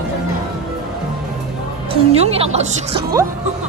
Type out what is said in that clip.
공룡이랑 마주쳤다고?